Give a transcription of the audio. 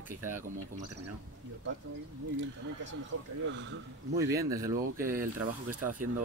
Quizá como ha terminado. Y el putt hoy muy bien también, casi mejor que ayer incluso. Muy bien, desde luego que el trabajo que está haciendo.